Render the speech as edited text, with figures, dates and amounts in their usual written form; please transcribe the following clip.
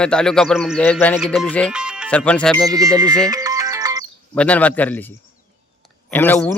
તાલુકા પ્રમુખ જયેશભાઈને કીધેલું છે, સરપંચ સાહેબને બી કીધેલું છે, બધાને વાત કરેલી છે. એમણે.